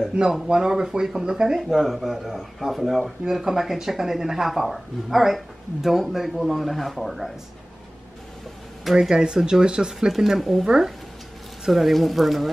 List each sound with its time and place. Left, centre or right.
0.2 s speech: right; by 7.3 s centre
8.9 s speech: centre
9.9 s speech: centre